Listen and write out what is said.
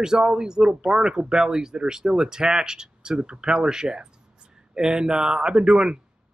There's all these little barnacle bellies that are still attached to the propeller shaft. And I've been doing